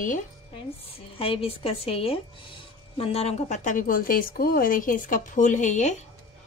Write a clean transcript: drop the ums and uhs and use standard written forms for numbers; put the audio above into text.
ये friends hibiscus है, ये मंदारम का पत्ता भी बोलते हैं इसको। और देखिए इसका फूल है ये।